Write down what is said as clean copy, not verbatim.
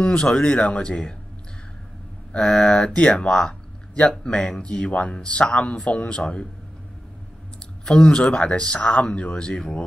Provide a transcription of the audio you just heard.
水呢兩個字，啲人話一命二運三風水，風水排第三啫喎，師傅。